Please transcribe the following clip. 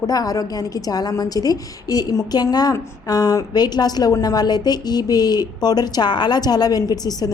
కూడా ఆరోగ్యానికి చాలా మంచిది. ఈ ముఖ్యంగా వెయిట్ లాస్లో ఉన్న వాళ్ళైతే ఈ పౌడర్ చాలా చాలా బెనిఫిట్స్ ఇస్తుంది.